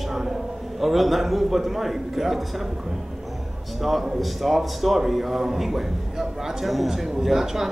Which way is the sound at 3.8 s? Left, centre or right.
Centre.